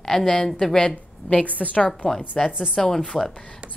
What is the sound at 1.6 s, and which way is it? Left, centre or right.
A woman's voice, centre.